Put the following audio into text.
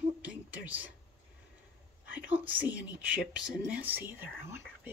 I don't see any chips in this either. I wonder if